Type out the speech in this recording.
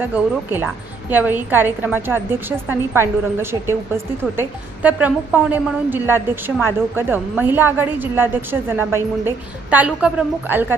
गौरव केला. यावेळी कार्यक्रमाच्या अध्यक्षस्थानी पांडुरंग शेटे उपस्थित होते, तर प्रमुख पाहुणे म्हणून जिल्हाध्यक्ष माधव कदम, महिला आघाडी जिल्हाध्यक्ष जनाबाई मुंडे, तालुका प्रमुख अलका.